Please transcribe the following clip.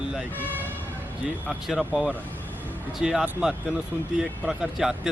आहे की जी अक्षरा पवार आहे तिची आत्महत्या नसून ती एक प्रकारची हत्या.